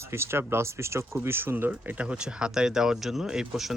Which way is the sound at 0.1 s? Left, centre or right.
Right.